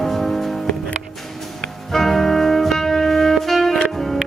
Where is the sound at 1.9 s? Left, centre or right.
Centre.